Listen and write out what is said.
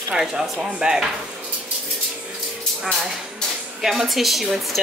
All right, y'all, so I'm back. I got my tissue and stuff.